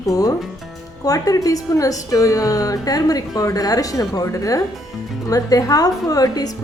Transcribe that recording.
ಉಪ್ಪು, quarter tea ಸ್ಪೂನಷ್ಟು turmeric powder, ಅರಿಶಿನ ಪೌಡರ್, ಮತ್ತು ಹಾಫ್ ಟೀ.